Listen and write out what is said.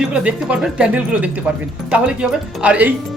ভিডিওগুলো দেখতে পারবেন, প্যান্ডেলগুলো দেখতে পারবেন। তাহলে কি হবে? আর এই